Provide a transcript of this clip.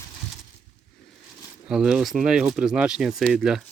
Але основне його призначення — це є для